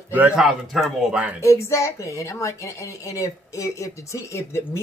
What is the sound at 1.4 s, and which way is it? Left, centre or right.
Speech, left.